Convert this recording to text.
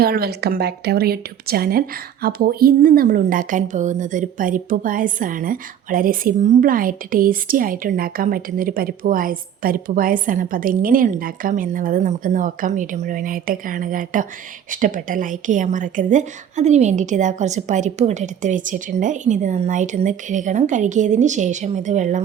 All welcome back to our YouTube channel. അപ്പോൾ ഇന്ന് നമ്മൾ ഉണ്ടാക്കാൻ പോകുന്നത് ഒരു പരിപ്പ് പായസമാണ്. വളരെ സിമ്പിളായിട്ട് ടേസ്റ്റി ആയിട്ട് ഉണ്ടാക്കാൻ പറ്റുന്നൊരു പരിപ്പ് പായസമാണ്. അപ്പോൾ അതെങ്ങനെ ഉണ്ടാക്കാം എന്നുള്ളത് നമുക്ക് നോക്കാം. വീഡിയോ മുഴുവനായിട്ട് കാണുക കേട്ടോ. ഇഷ്ടപ്പെട്ട ലൈക്ക് ചെയ്യാൻ മറക്കരുത്. അതിന് വേണ്ടിയിട്ട് ഇതാ കുറച്ച് പരിപ്പ് ഇവിടെ എടുത്ത് വെച്ചിട്ടുണ്ട്. ഇനി ഇത് നന്നായിട്ടൊന്ന് കഴുകണം. കഴുകിയതിന് ശേഷം ഇത് വെള്ളം